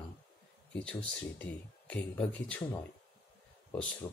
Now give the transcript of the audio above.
কিছু স্মৃতি কিংবা কিছু নয়। অশ্রু।